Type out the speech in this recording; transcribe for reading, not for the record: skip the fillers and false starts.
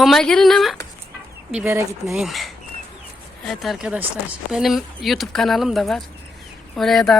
Tohuma girin ama bibere gitmeyin. Evet arkadaşlar, benim YouTube kanalım da var. Oraya da.